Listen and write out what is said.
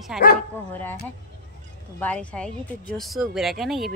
आने को हो रहा है, तो बारिश आएगी तो जो सूख भी रखा है ना ये।